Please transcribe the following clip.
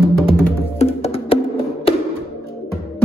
(no speech)